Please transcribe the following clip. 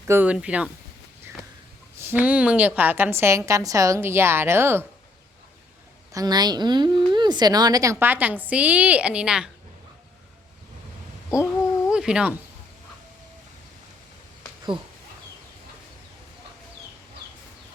เกินพี่น้อง มึงอยากผากันแสงกันเซิงก็อย่าเด้อ ทางในเสือนอนได้จังป้าจังซี่ อันนี้นะ โอ้ย พี่น้อง ผู้